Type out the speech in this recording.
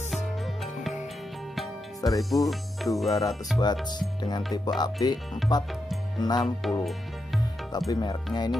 1200 watt dengan tipe AB 460. Tapi mereknya ini